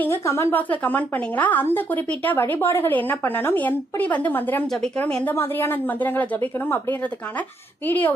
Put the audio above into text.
நீங்கள் கமெண்ட் பாக்ஸில் கமெண்ட் பண்ணீங்கன்னா அந்த குறிப்பிட்ட வழிபாடுகள் என்ன பண்ணணும், எப்படி வந்து மந்திரம் ஜபிக்கணும், எந்த மாதிரியான மந்திரங்களை ஜபிக்கணும் அப்படின்றதுக்கான வீடியோ.